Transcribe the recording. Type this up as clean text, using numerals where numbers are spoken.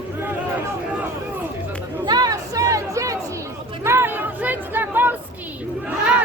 Nasze dzieci mają żyć dla Polski!